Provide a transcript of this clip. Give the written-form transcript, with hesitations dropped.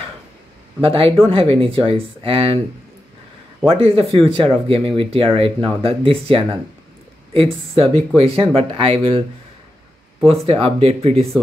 But I don't have any choice. And what is the future of Gaming with TR right now? That this channel? It's a big question, but I will post an update pretty soon.